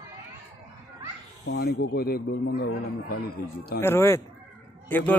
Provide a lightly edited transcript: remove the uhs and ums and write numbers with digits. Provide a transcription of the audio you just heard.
પાણી કોકો તો એક ડોલ મંગાવો, ઓલામાં ખાલી થઈ ગયું. એ રોહિત, એક ડોલ.